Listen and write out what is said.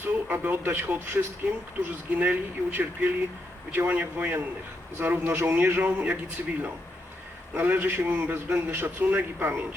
Aby oddać hołd wszystkim, którzy zginęli i ucierpieli w działaniach wojennych, zarówno żołnierzom, jak i cywilom. Należy się im bezwzględny szacunek i pamięć.